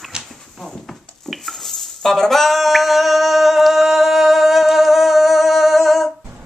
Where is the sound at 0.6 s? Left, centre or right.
Centre.